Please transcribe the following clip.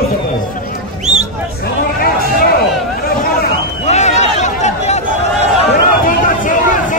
Samarqand.